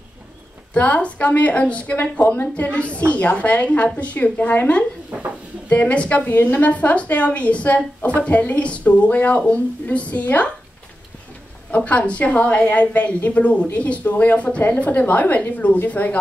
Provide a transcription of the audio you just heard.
Da skal vi ønske velkommen til Lucia-feiring her på sjukeheimen. Det vi skal begynne med først, er å vise og fortelle historier om Lucia. Og kanskje har jeg ei veldig blodig historie å fortelle, for det var jo veldig blodig før i.